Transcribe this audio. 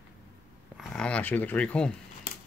Wow, that actually looks really cool.